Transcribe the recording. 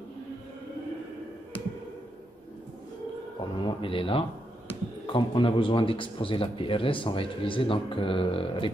Pour le moment, il est là. Comme on a besoin d'exposer la PRS, on va utiliser donc.